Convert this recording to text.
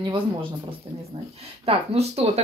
Невозможно просто не знать. Так, ну что,